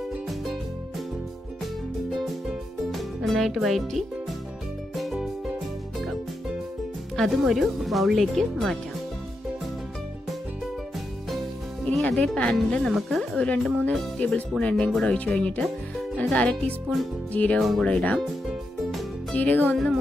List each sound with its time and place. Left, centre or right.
2.9 s speech: centre
4.9 s music: centre
7.2 s speech: centre
11.8 s speech: centre
17.6 s speech: centre
17.8 s speech: centre
18.2 s music: centre
19.3 s speech: left